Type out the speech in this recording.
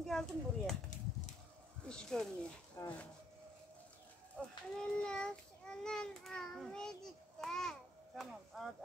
Geldim buraya. İş görmeye. Ha. Tamam.